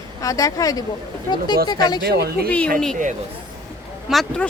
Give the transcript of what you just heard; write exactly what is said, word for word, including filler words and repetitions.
দেখায় দিব। প্রত্যেকটা কালেকশন খুবই ইউনিক। মাত্র।